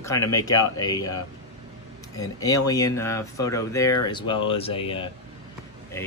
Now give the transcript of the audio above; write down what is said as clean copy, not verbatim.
Kind of make out an alien photo there, as well as a